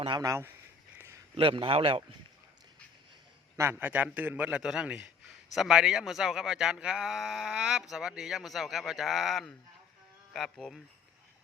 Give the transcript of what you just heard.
หนาวหนาว เริ่มหนาวแล้ว นั่นอาจารย์ตื่นเบิดแล้วตัวทั้งนี้สบายดียามมื้อเช้าครับอาจารย์ครับ สวัสดียามมื้อเช้าครับอาจารย์ ครับผม